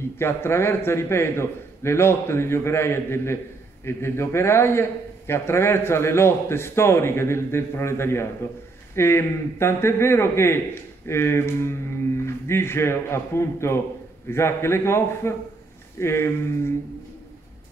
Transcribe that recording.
Che attraversa, ripeto, le lotte degli operai e delle operaie, che attraversa le lotte storiche del proletariato. E tant'è vero che, dice appunto Jacques Lecoff,